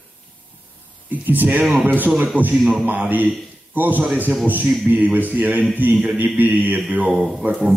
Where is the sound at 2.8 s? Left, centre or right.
Right.